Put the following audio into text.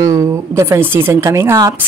Different season coming up.